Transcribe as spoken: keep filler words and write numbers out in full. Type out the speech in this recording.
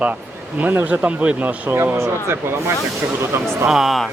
У мене вже там видно, що. Я можу оце поламати, якщо буду там ставити. А,